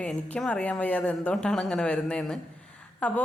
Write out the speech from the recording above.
എനിക്കും അറിയാൻ വയ്യാതെ എന്തുകൊണ്ടാണ് അങ്ങനെ വരുന്നതെന്ന്. അപ്പോൾ.